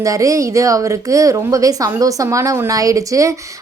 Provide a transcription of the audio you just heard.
இது அவருக்கு ரொம்பவே சந்தோஷமான ஒன்று ஆயிடுச்சு.